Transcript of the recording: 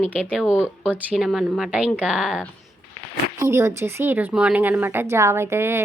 అయితే వచ్చినామన్నమాట. ఇంకా ఇది వచ్చేసి ఈరోజు మార్నింగ్ అనమాట. జావ అయితే.